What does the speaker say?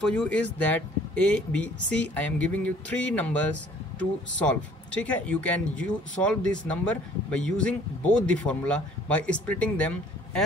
For you is that A, B, C, I am giving you three numbers to solve. ठीक है, you can solve this number by using both the formula by splitting them.